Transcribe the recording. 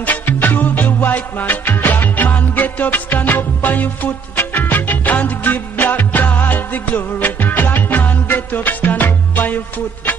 To the white man. Black man, get up, stand up on your foot and give black God the glory. Black man, get up, stand up on your foot.